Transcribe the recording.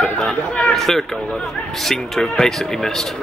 Bit of that third goal I seem to have basically missed.